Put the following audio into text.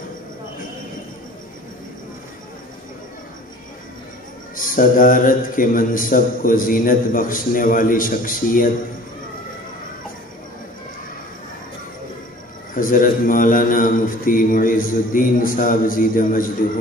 सदारत के मनसब को ज़ीनत बख्शने वाली शख्सियत हज़रत मौलाना मुफ्ती मुइज़्ज़ुद्दीन साहब ज़ीद मजदुहू।